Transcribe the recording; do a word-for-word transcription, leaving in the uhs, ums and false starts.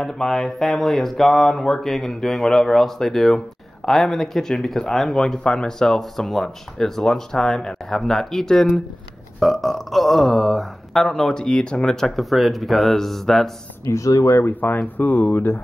And my family is gone working and doing whatever else they do. I am in the kitchen because I'm going to find myself some lunch. It's lunchtime and I have not eaten. Uh, uh, uh. I don't know what to eat. I'm gonna check the fridge because that's usually where we find food.